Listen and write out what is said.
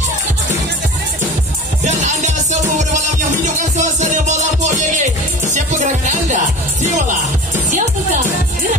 Dan anda semua pada malam yang menghidupkan suasana malam Pok Ye. Siapa gerakan anda? Terimalah. Siapakah?